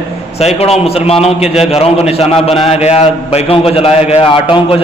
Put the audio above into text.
सैकड़ों मुसलमानों के जो घरों को निशाना बनाया गया, बाइकों को जलाया गया, ऑटों को।